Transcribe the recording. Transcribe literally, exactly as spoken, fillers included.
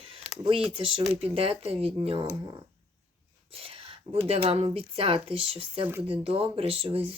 Боїться, що ви підете від нього. Буде вам обіцяти, що все буде добре, що ви зі